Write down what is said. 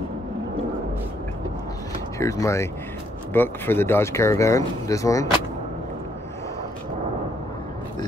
Here's my book for the Dodge Caravan, this one.